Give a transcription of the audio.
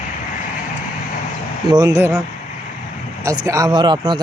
বন্ধুরা, আজকে আবার আপনাদের।